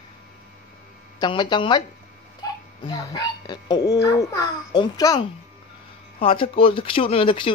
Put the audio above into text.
ចង់ម៉េចចង់ម៉េចអូអ៊ំចង់ហត់ទៅគោខ្ជូតនេះទៅខ្ជូត។